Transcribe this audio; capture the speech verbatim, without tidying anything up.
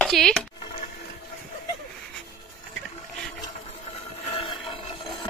Ci.